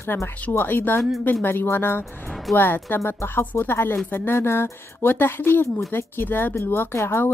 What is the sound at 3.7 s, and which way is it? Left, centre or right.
Speech, left.